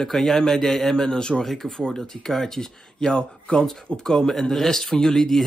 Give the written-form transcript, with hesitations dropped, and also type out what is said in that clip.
Dan kan jij mij DM'en en dan zorg ik ervoor dat die kaartjes jouw kant op komen. En de rest van jullie die